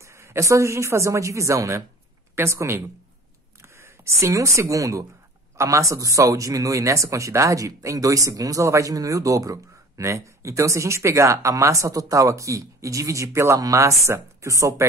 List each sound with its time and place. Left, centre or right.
0.0 s speech: right